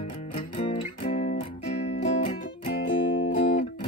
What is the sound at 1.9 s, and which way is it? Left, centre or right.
Music, centre.